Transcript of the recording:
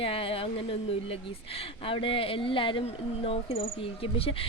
അങ്ങനെയൊന്നുമില്ല ഗീസ്. അവിടെ എല്ലാവരും നോക്കി നോക്കിയിരിക്കും. പക്ഷെ.